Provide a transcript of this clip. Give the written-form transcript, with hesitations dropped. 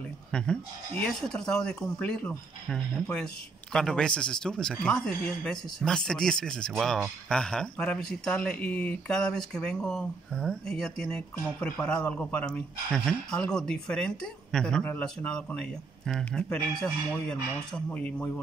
Y eso he tratado de cumplirlo. Pues, ¿Cuántas veces estuvo aquí? Más de 10 veces. Más de 10 veces, wow. Ajá. Para visitarle, y cada vez que vengo, ella tiene como preparado algo para mí. Algo diferente, pero relacionado con ella. Experiencias muy hermosas, muy, muy bonitas.